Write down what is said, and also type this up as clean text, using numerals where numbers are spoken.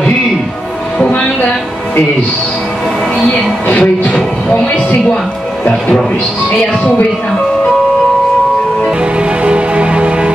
He Kubanga is ye faithful omwesigwa that promised. Eyasuubiza.